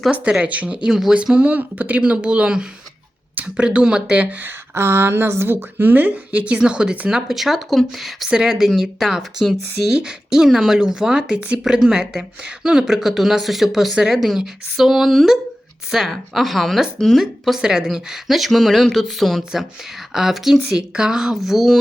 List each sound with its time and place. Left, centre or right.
0.1 s a woman's voice: centre
4.7 s speech: right; by 7.2 s centre
7.3 s a woman's voice: centre
19.4 s a woman's voice: centre